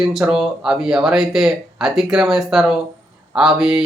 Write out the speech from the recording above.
అవి ఎవరైతే అతిక్రమిస్తారో అవి.